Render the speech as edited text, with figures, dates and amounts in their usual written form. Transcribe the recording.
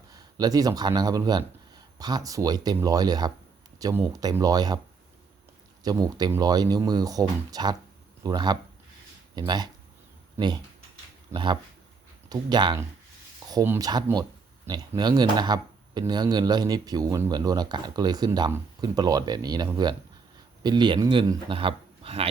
และที่สำคัญนะครับเพื่อนๆพระสวยเต็มร้อยเลยครับจมูกเต็มร้อยครับ จมูกเต็มร้อยนิ้วมือคมชัดดูนะครับ เห็นไหม นี่ นะครับ ทุกอย่าง คมชัดหมดนี่เนื้อเงินนะครับ เป็นเนื้อเงินแล้วทีนี้ผิวมันเหมือนโดนอากาศก็เลยขึ้นดำขึ้นประหลอดแบบนี้นะเพื่อนๆ เป็นเหรียญเงินนะครับหา